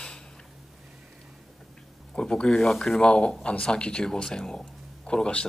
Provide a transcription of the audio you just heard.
これ僕が車を399号線を転がした。